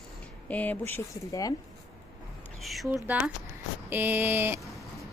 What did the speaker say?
Bu şekilde. Şurada.